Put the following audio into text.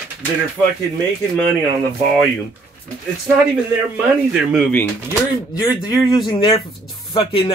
that are fucking making money on the volume. It's not even their money they're moving. You're using their fucking